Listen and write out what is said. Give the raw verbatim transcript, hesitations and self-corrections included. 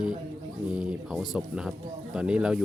มีเผาศพนะครับ ตอนนี้เราอยู่